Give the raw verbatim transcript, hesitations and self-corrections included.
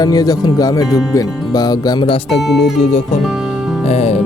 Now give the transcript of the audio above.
নিয়ে যখন গ্রামে ঢুকবেন বা গ্রামের রাস্তাগুলো দিয়ে যখন।